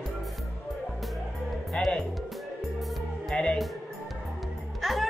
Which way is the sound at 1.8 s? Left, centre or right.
Centre.